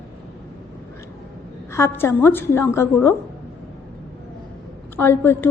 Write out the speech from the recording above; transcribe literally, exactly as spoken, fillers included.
Half চামচ লঙ্কা গুঁড়ো, অল্প একটু।